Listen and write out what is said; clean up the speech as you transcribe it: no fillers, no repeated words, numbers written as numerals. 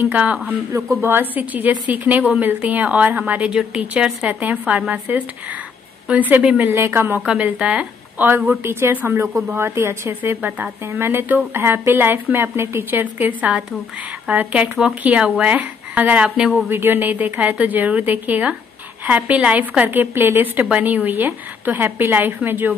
का हम लोग को बहुत सी चीज़ें सीखने को मिलती हैं और हमारे जो टीचर्स रहते हैं फार्मासिस्ट, उनसे भी मिलने का मौका मिलता है और वो टीचर्स हम लोग को बहुत ही अच्छे से बताते हैं। मैंने तो हैप्पी लाइफ में अपने टीचर्स के साथ कैटवॉक किया हुआ है। अगर आपने वो वीडियो नहीं देखा है तो ज़रूर देखिएगा। हैप्पी लाइफ करके प्लेलिस्ट बनी हुई है, तो हैप्पी लाइफ में जो